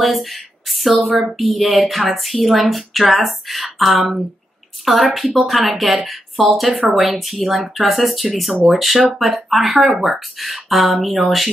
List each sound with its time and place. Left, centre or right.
0.0 s speech: centre